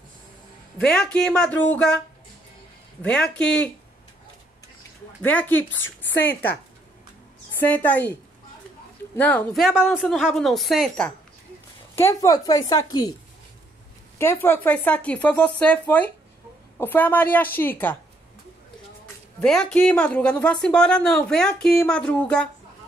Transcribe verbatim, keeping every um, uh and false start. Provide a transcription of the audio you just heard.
Vem aqui, Madruga. Vem aqui. Vem aqui, psiu, senta. Senta aí. Não, não venha balançando o rabo não, senta. Quem foi que fez isso aqui? Quem foi que fez isso aqui? Foi você, foi? Ou foi a Maria Chica? Vem aqui, Madruga. Não vá-se embora, não. Vem aqui, Madruga.